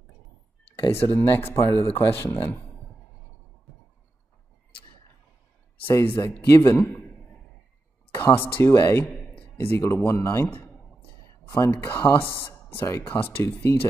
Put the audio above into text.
Okay, so the next part of the question then says that given cos 2a is equal to 1/9, find cos 2 theta.